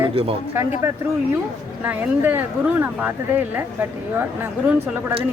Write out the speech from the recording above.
கண்டிப்பாக through you நான் எந்த குரு நான் பார்த்ததே இல்லை. But you are, நான் குருன்னு சொல்லக்கூடாதுன்னு.